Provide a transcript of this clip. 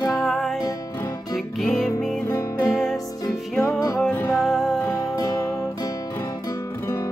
Trying to give me the best of your love.